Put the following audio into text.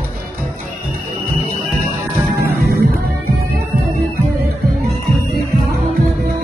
(no speech)